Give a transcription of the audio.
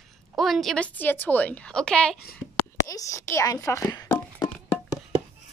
Und ihr müsst sie jetzt holen, okay? Ich gehe einfach.